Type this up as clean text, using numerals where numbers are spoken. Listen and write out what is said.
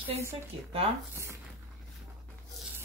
Tem isso aqui, tá?